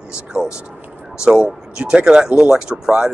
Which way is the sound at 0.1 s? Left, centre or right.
Centre.